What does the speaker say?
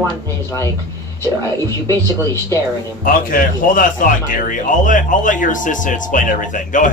One is like, so, if you basically stare at him. Okay, hold that thought, Gary. I'll let your assistant explain everything. Go ahead.